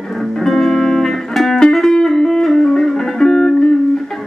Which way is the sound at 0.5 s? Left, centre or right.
Centre.